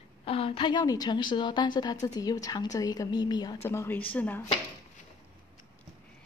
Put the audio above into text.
他要你诚实哦，但是他自己又藏着一个秘密哦，怎么回事呢？